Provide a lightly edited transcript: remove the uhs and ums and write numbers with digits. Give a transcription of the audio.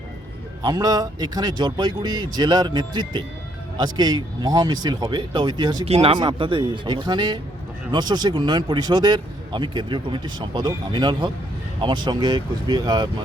আমরা এখানে জলপাইগুড়ি জেলার নেতৃত্বে আজকে এই মহামিছিল হবে। এটা ঐতিহাসিক কি নাম আপনাদের? এখানে নস্য শেখ উন্নয়ন পরিষদের আমি কেন্দ্রীয় কমিটির সম্পাদক আমিনাল হক, আমার সঙ্গে কুচবিহার।